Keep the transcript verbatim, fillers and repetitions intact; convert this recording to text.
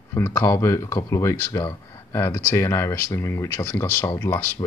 From the car boot a couple of weeks ago, uh, the T N A wrestling ring, which I think I sold last week.